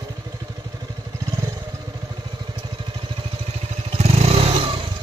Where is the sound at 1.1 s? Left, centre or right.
Right.